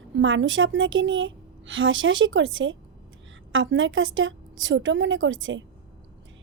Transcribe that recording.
মানুষ আপনাকে নিয়ে হাসাহাসি করছে, আপনার কাজটা ছোট মনে করছে।